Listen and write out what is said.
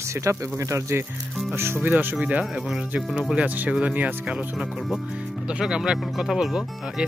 Setup এবং এটার যে সুবিধা অসুবিধা এবং এটার যে গুণাবলী আছে সেগুলো নিয়ে আজকে আলোচনা করব। দর্শক, আমরা এখন কথা বলবো এই